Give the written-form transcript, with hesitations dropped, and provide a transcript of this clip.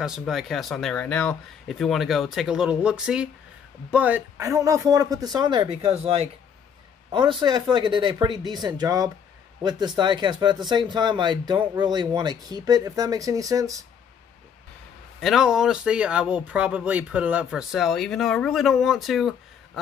Custom diecast on there right now if you want to go take a little look-see. But I don't know if I want to put this on there because, like, honestly, I feel like I did a pretty decent job with this diecast, but at the same time, I don't really want to keep it, if that makes any sense. In all honesty, I will probably put it up for sale, even though I really don't want to.